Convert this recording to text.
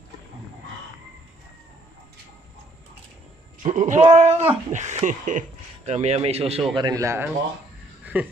Kami may susuka rin laang.